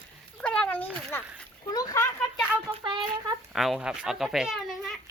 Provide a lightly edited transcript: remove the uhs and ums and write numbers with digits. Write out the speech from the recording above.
เพื่อนรักอันนี้อีกนะ คุณลูกค้าครับจะเอากาแฟไหมครับ เอาครับ เอากาแฟ แก้วหนึ่งฮะ